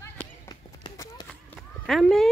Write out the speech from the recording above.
Amen.